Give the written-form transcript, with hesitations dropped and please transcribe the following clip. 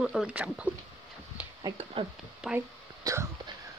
Little example. I got a bike top.